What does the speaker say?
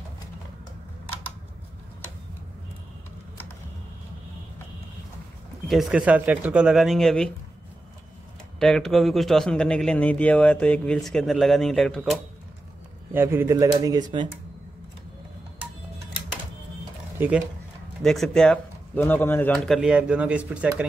ठीक है, इसके साथ ट्रैक्टर को लगा देंगे। अभी ट्रैक्टर को भी कुछ टॉसन करने के लिए नहीं दिया हुआ है, तो एक व्हील्स के अंदर लगा देंगे ट्रैक्टर को, या फिर इधर लगा देंगे इसमें। ठीक है, देख सकते हैं आप, दोनों को मैंने जॉइंट कर लिया है। दोनों की स्पीड चेक करेंगे।